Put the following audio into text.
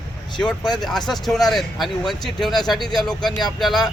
शेवटपर्यंत असंच ठेवणार आहेत आणि वंचित ठेवण्यासाठी या लोकांनी आपल्याला.